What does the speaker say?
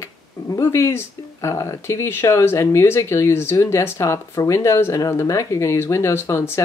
Movies, TV shows, and music, you'll use Zune Desktop for Windows, and on the Mac, you're going to use Windows Phone 7.